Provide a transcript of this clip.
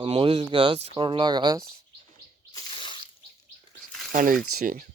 মরিচ গাছ, করলা গাছ পানি দিচ্ছি।